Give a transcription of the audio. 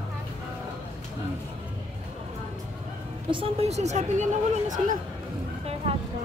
Nasaan ba yung sinasabi niya na wala na sila? Sir, hotdog.